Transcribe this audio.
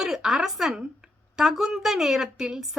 ஒரு அரசன் தகுந்த நேரத்தில்.